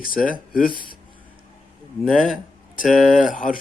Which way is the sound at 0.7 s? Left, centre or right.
Centre.